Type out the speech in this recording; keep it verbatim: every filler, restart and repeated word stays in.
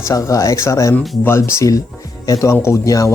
Saka X R M valve seal. Ito ang code niya.